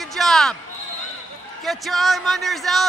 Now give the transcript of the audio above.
Good job. Get your arm under his elbow.